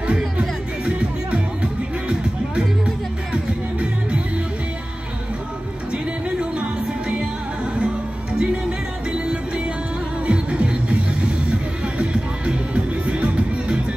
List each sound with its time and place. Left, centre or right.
0.4 s music: right
7.7 s music: centre